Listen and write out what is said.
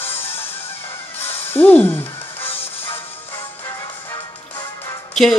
Ouh.